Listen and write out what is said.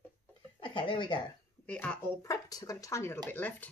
Okay, there we go. We are all prepped. I've got a tiny little bit left.